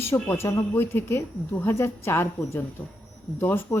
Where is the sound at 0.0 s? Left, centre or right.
Left.